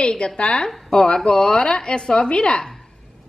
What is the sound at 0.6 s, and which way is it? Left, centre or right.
A woman's voice, centre.